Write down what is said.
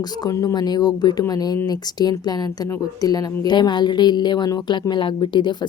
ಮುಗಿಸ್ಕೊಂಡು ಮನೆಗೆ ಹೋಗ್ಬಿಟ್ಟು ಮನೆ ನೆಕ್ಸ್ಟ್ ಏನು ಪ್ಲಾನ್ ಅಂತಲೂ ಗೊತ್ತಿಲ್ಲ ನಮಗೆ. ಟೈಮ್ ಆಲ್ರೆಡಿ ಇಲ್ಲೇ 1 ಓ ಕ್ಲಾಕ್ ಮೇಲೆ ಆಗಿಬಿಟ್ಟಿದೆ.